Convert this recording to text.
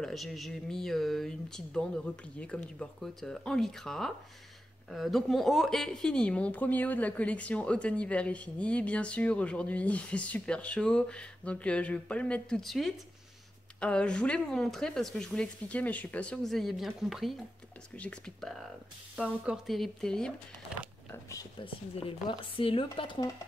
Voilà, j'ai mis une petite bande repliée comme du bord-côte en lycra. Donc mon haut est fini, mon premier haut de la collection automne-hiver est fini. Bien sûr, aujourd'hui il fait super chaud, donc je vais pas le mettre tout de suite. Je voulais vous montrer parce que je voulais expliquer, mais je suis pas sûre que vous ayez bien compris, parce que j'explique pas encore terrible, terrible. Hop, je sais pas si vous allez le voir, c'est le patron.